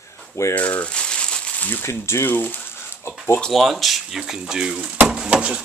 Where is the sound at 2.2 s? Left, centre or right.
Left.